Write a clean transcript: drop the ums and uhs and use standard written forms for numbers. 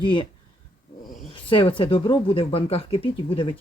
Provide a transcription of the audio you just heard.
Все оце добро буде в банках кипіти і буде витікати.